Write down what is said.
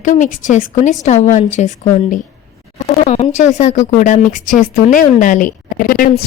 Mix చేసుకుని stove on చేసుకోండి. Stove on చేశాక కూడా మిక్స్ చేస్తూనే ఉండాలి. మరగడం.